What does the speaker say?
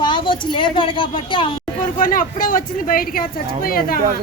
బాబు వచ్చి లేపాడు కాబట్టి కోరుకొని అప్పుడే వచ్చింది బయటికి, చచ్చిపోయేదా.